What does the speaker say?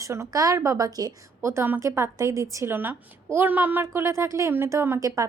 শোনো, কার বাবাকে? ও তো আমাকে পাত্তাই দিচ্ছিল না। ওর মাম্মার কোলে থাকলে এমনিতেও আমাকে।